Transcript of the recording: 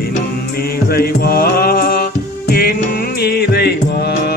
என் இறைவா, என் இறைவா.